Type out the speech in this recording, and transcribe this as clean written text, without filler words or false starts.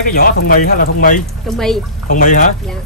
Cái vỏ thùng mì hay là thùng mì? Thùng mì. Thùng mì hả? Dạ.